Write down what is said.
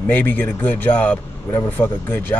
Maybe get a good job, whatever the fuck a good job.